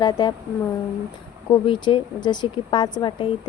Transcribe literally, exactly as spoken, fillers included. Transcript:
त्या कोबीचे, जसे की पाच वाट्या इथे.